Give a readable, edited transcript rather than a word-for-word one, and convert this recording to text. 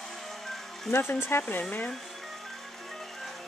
Nothing's happening, man.